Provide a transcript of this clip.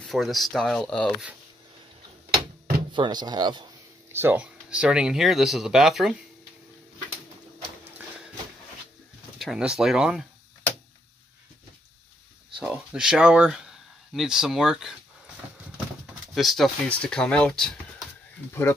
For the style of furnace I have. So, starting in here, this is the bathroom. Turn this light on. So, the shower needs some work. This stuff needs to come out and put up.